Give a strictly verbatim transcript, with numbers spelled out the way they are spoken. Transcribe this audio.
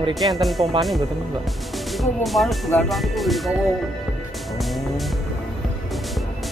Mriki enten pompane mboten, Mbak? Iku pompane setunggal tok niku niku. Oh.